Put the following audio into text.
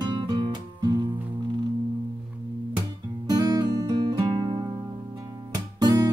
(no speech)